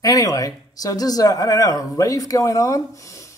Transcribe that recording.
Anyway, so this is, I don't know, a rave going on.